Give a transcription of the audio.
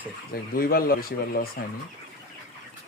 যাক, দুইবার বেশিবার লস হয়নি।